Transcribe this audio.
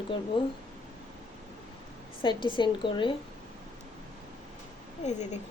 করব, সাইডটি সেন্ড করে। এই যে দেখুন।